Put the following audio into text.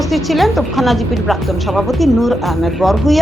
উপস্থিত ছিলেন তোপখানা জিপির প্রাক্তন সভাপতি নূর আহমেদ বরভুইয়া।